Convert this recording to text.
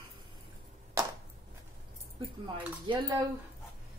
Put my yellow.